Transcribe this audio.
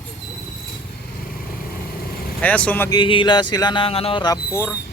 Kaya so maghihila sila ng ano, RAV4.